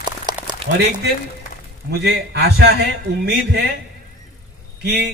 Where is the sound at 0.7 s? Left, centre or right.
Right.